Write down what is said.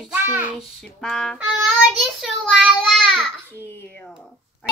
17、18。妈妈，我已经数完了。 19。